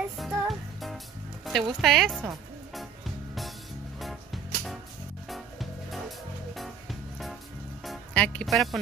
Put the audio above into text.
Esto. ¿Te gusta eso? Aquí para poner.